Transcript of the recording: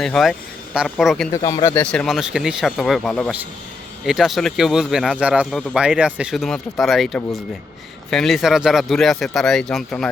হয়, তারপরও কিন্তু আমরা দেশের মানুষকে নিঃস্বার্থভাবে ভালোবাসি। এটা আসলে কেউ বুঝবে না, যারা অন্তত বাইরে আছে শুধুমাত্র তারা এটা বুঝবে। ফ্যামিলি ছাড়া যারা দূরে আছে তারা এই যন্ত্রণা।